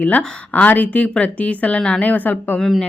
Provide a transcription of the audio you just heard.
ಆ ರೀತಿ ಪ್ರತಿ ಸಲ ನಾನೇ ಸ್ವಲ್ಪ ಒಮ್ಮೊಮ್ಮೆ.